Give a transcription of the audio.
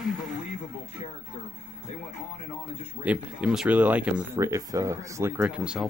Unbelievable character. They went on and on and just They must really like him if Slick Rick himself.